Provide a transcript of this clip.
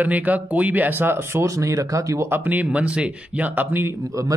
करने का कोई भी ऐसा सोर्स नहीं रखा कि वो अपने मन से या अपनी।